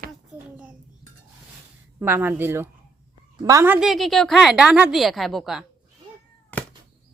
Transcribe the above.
বাম হাত দিল। বাম হাত দিয়ে কি কেউ খায়? ডান হাত দিয়ে খায় বোকা।